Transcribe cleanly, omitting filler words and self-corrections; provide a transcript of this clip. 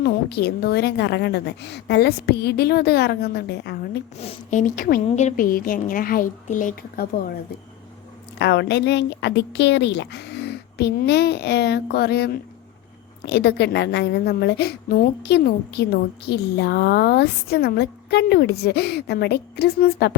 നോക്കി എന്തോരം കറങ്ങണ്ടെന്ന്. നല്ല സ്പീഡിലും അത് കറങ്ങുന്നുണ്ട്. അതുകൊണ്ട് എനിക്ക് ഭയങ്കര പേടി അങ്ങനെ ഹൈറ്റിലേക്കൊക്കെ പോണത്. അതുകൊണ്ട് തന്നെ ഞാൻ അതിൽ കയറിയില്ല. പിന്നെ കുറേ ഇതൊക്കെ ഉണ്ടായിരുന്നു. അങ്ങനെ നമ്മൾ നോക്കി നോക്കി നോക്കി ലാസ്റ്റ് നമ്മൾ കണ്ടുപിടിച്ച് നമ്മുടെ ക്രിസ്മസ് പാപ്പ.